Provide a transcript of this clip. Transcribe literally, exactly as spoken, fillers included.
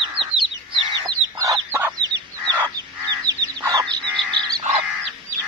(no speech)